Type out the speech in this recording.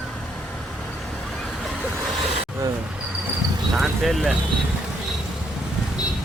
சான்ஸே இல்லை.